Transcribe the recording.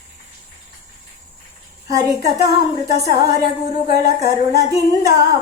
ಹರಿಕಥಾಮೃತ ಸಾರ ಗುರುಗಳ ಕರುಣದಿಂದ.